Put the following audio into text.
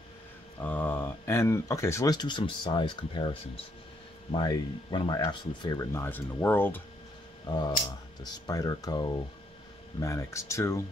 And okay, so let's do some size comparisons. One of my absolute favorite knives in the world, the Spyderco Manix 2.